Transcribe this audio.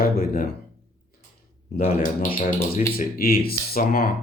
Шайба йде. Далі одна шайба звідси і сама.